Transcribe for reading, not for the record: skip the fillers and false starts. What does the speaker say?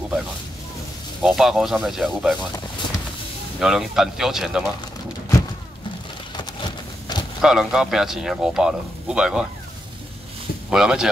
500块，500块上面食500块，有人敢丢钱的吗？敢有人敢拼钱的500了，500块，有人欲食？